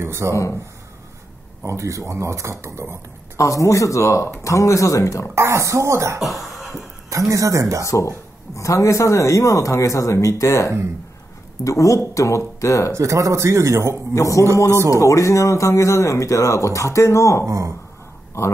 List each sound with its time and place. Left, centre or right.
0.0 s speech: right
0.3 s speech: left
1.6 s speech: right
3.3 s speech: left
5.3 s speech: right
6.1 s speech: centre
7.1 s speech: right
7.9 s speech: left
12.9 s speech: right
14.1 s speech: left
17.5 s speech: right